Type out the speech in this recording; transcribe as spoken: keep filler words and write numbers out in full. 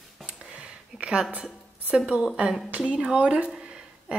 Ik ga het simpel en clean houden.